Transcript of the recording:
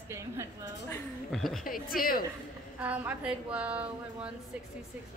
Game went well. Okay, two. I played well. I won 6-2, 6.